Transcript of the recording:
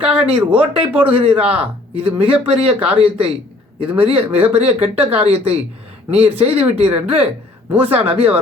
நீர் ஓட்டை போடுகிறீரா? இது மிகப்பெரிய காரியத்தை, இது மிகப்பெரிய கெட்ட காரியத்தை நீர் செய்துவிட்டீர் என்று மூசா நபி.